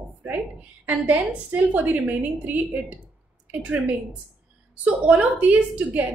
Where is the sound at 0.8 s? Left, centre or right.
Right.